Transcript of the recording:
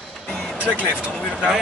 Die treklift, hoe noem je dat nou?